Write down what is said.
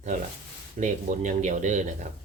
เท่าไหร่เลขบนอย่างเดียวเด้อนะครับ